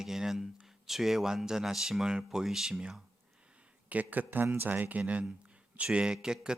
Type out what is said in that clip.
자에게는 주의 완전하심을 보이시며 깨끗한 자에게는 주의 깨끗.